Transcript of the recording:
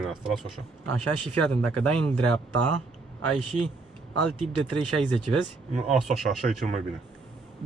Asta, las-o așa. Așa, și fii atent, dacă dai în dreapta, ai și alt tip de 360, vezi? Nu, las-o așa, așa e cel mai bine.